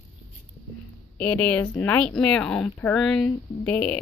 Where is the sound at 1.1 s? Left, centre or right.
Centre.